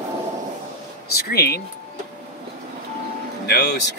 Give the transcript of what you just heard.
Screen. No screen.